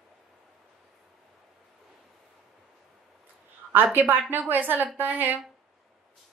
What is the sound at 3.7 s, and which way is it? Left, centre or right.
A woman's voice, right.